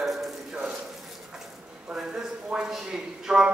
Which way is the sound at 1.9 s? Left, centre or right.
Centre.